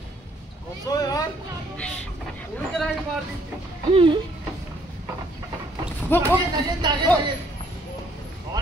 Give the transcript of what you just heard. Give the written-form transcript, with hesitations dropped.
यार। राइट मार दी।